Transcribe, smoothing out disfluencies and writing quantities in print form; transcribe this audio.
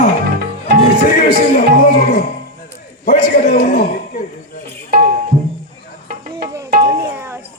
நீ சிரிக்கிற விஷயம் இல்லை, ஒண்ணுதான் சொல்றேன். பயிற்சி கேட்டது ஒன்றும்.